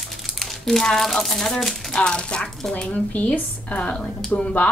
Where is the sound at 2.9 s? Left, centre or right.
Left.